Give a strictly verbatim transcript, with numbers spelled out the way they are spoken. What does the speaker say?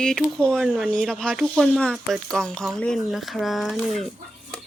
ทุกคนวันนี้เราพาทุกคนมาเปิดกล่องของเล่นนะคะนี่